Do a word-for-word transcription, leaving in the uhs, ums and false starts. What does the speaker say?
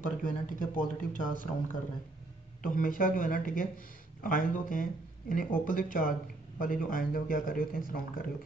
पर जो है ना, ठीक है, positive charge surround कर रहे हैं। तो हमेशा जो है ना, ठीक है, आयंस होते हैं, इन्हें ऑपोजिट चार्ज वाले जो आयंस हैं वो क्या कर रहे होते हैं, सराउंड कर रहे होते हैं।